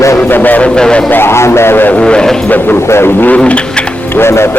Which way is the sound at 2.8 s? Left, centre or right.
Left.